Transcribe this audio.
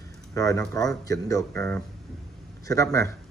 Rồi nó có chỉnh được setup nè.